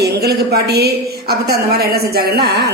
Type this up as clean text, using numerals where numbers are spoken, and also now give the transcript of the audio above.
எங்களுக்கு பாட்டி. அப்பதான் அந்த மாதிரி என்ன செஞ்சாங்கன்னா,